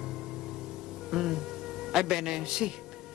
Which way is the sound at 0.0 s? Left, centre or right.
Centre.